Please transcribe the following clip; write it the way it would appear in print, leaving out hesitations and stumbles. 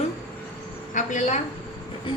आपल्याला.